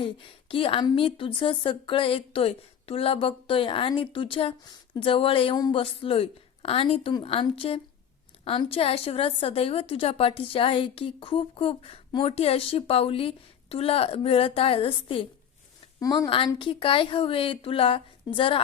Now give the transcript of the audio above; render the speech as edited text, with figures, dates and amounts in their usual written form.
की आम्ही तुझं सगळं ऐकतोय, तुला बघतोय आणि तुझ्या जवळ येऊन बसलोय आणि आमचे आशीर्वाद सदैव तुझ्या पाठीशी आहे की खूप खूप मोठी अशी पावली तुला मिळत असते. मग आणखी काय हवे तुला? जर.